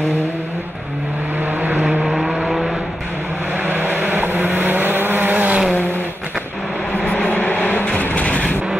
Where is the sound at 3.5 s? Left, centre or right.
Right.